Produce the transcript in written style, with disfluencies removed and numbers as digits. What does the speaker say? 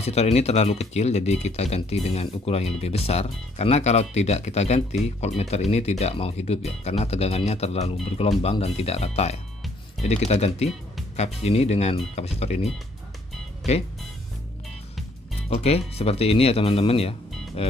Kapasitor ini terlalu kecil, jadi kita ganti dengan ukuran yang lebih besar. Karena kalau tidak kita ganti, voltmeter ini tidak mau hidup ya, karena tegangannya terlalu bergelombang dan tidak rata ya. Jadi kita ganti kap ini dengan kapasitor ini. Oke, seperti ini ya teman-teman ya.